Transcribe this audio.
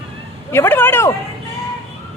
ఎవడు వాడు?